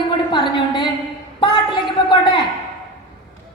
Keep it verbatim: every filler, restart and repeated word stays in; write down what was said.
കൂടി പറഞ്ഞുകൊണ്ട് പാട്ടിലേക്ക് പോയിക്കോട്ടെ.